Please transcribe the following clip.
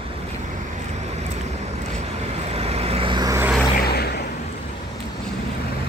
(no speech)